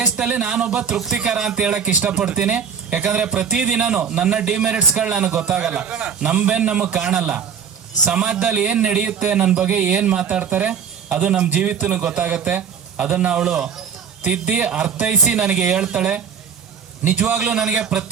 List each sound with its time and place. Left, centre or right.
0.2 s speech: centre